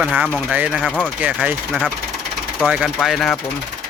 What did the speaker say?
ปัญหาหมองใดนะครับเขาก็แก้ไขนะครับ ซอยกันไปนะครับผม